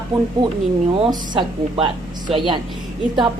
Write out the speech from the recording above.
Po ninyo sa gubat. So ayan, itapon.